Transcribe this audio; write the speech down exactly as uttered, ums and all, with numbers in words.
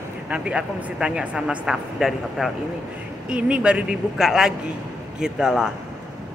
Nanti aku mesti tanya sama staff dari hotel ini. Ini baru dibuka lagi gitu loh.